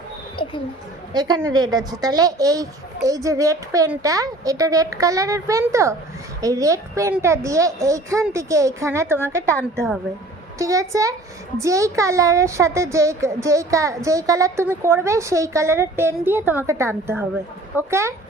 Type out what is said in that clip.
এখানে। এখানে রেড আছে। তাহলে এই যে রেড পেনটা, এটা রেড কালারের পেন তো, এই রেড পেনটা দিয়ে এইখান থেকে এইখানে তোমাকে টানতে হবে, ঠিক আছে? যেই কালারের সাথে যেই কালার তুমি করবে সেই কালারের পেন দিয়ে তোমাকে টানতে হবে, ওকে?